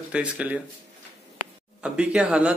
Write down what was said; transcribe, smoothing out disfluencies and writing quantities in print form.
सकते हैं इसके लिए। अभी के हालात।